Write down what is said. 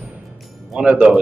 One of those